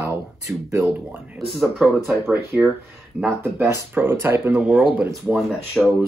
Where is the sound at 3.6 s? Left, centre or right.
Right.